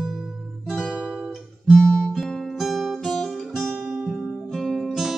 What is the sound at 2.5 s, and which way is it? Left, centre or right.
Guitar, centre.